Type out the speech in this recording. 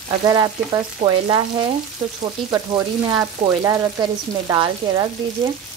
अगर आपके पास कोयला है तो छोटी कटोरी में आप कोयला रखकर इसमें डाल के रख दीजिए।